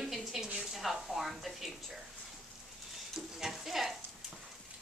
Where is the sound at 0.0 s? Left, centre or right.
Centre.